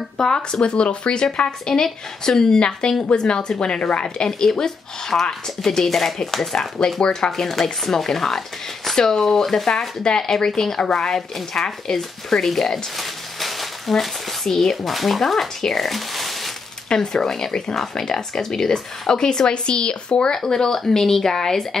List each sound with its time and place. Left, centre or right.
0.2 s a woman's voice: left
1.7 s a woman's voice: left
4.6 s speech: centre
6.5 s speech: left
7.2 s speech: centre
9.7 s speech: left
10.8 s speech: left
11.1 s speech: centre
12.7 s a sound: centre
14.9 s speech: centre
15.6 s a sound: centre
16.9 s speech: left
20.4 s speech: centre